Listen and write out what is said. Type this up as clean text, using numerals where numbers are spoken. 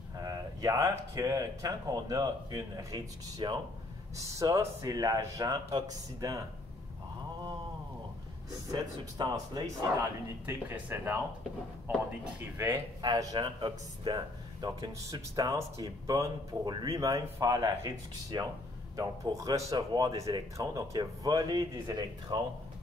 Hier que quand on a une réduction, ça, c'est l'agent oxydant. Oh! Cette substance-là, ici, dans l'unité précédente, on écrivait agent oxydant. Donc, une substance qui est bonne pour lui-même faire la réduction, donc pour recevoir des électrons. Donc, il a volé des électrons.